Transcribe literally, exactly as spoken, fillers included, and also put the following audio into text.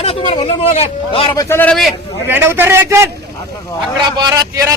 तुम्हाला म्हणलं मग दहा रुपये. चला रवी, भेंड्या उतर रे एक जण. अकरा, बारा, तेरा.